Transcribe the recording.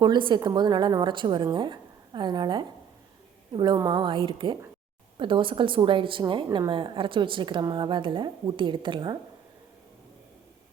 கொள்ளு சேர்த்தும் போது நல்லா நுரைச்சி வருங்க. அதனால் இவ்வளோ மாவு ஆயிருக்கு. இப்போ தோசைக்கல் சூடாயிடுச்சுங்க. நம்ம அரைச்சி வச்சுருக்கிற மாவை அதில் ஊற்றி எடுத்துடலாம்.